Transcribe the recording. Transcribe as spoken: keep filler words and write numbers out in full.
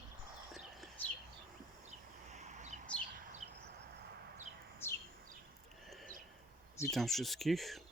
Witam wszystkich.